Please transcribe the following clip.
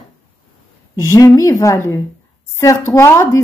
Je m'évalue. Sers-toi des.